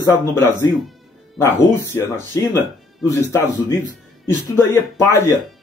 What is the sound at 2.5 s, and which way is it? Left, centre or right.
Speech, centre.